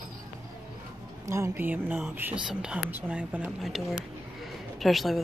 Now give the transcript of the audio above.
That would be obnoxious sometimes when I open up my door, especially with